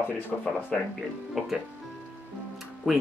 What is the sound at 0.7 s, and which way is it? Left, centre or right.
Speech, left.